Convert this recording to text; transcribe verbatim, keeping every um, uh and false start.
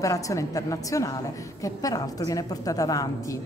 Cooperazione internazionale che peraltro viene portata avanti.